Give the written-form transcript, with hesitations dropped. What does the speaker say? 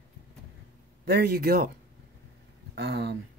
There you go.